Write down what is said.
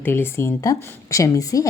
ತಿಳಿಸಿ ಅಂತ. ಕ್ಷಮಿಸಿ.